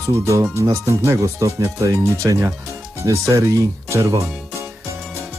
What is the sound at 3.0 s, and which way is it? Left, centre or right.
Speech, right.